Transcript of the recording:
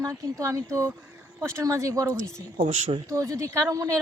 না, কিন্তু আমি তো কষ্টের মাঝেই বড় হয়েছি। অবশ্যই। তো যদি কারো মনে।